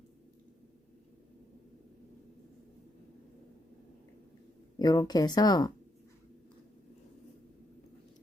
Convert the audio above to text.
이렇게 해서.